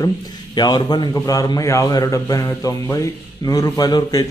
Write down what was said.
50 రూపాయలు ఇంకా ప్రారంభమై 50, 60, 70, 80, 90, 100 రూపాయల వరకు అయితే.